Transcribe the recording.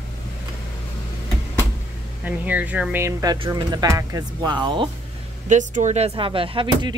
And here's your main bedroom in the back as well. This door does have a heavy-duty